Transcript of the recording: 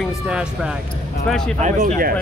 The stash back, especially if I vote yes.